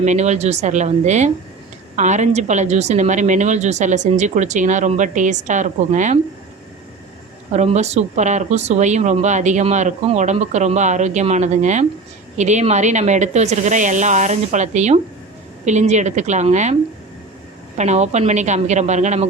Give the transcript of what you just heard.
Manual ஜூஸரில் வந்து orange பழ juice இந்த மாதிரி மெனுவல் ஜூஸரில் செஞ்சு குடிச்சிங்கன்னா ரொம்ப டேஸ்ட்டாக இருக்குங்க. ரொம்ப சூப்பராக இருக்கும். சுவையும் ரொம்ப அதிகமாக இருக்கும். உடம்புக்கு ரொம்ப ஆரோக்கியமானதுங்க. இதே மாதிரி நம்ம எடுத்து வச்சுருக்கிற எல்லா ஆரஞ்சு பழத்தையும் பிழிஞ்சு எடுத்துக்கலாங்க. இப்போ நான் ஓப்பன் பண்ணி காமிக்கிறேன் பாருங்கள். நமக்கு.